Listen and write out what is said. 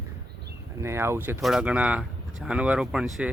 અને આવું છે, થોડા ઘણા જાનવરો પણ છે.